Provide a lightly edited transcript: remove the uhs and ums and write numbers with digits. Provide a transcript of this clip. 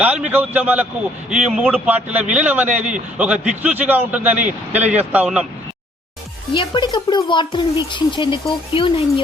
కార్మిక ఉద్యమాలకు ఈ మూడు పార్టీల విలీనం అనేది ఒక దిక్సూచిగా ఉంటుందని తెలియజేస్తా ఉన్నాం. ఎప్పటికప్పుడు వార్తలను వీక్షించేందుకు Q9.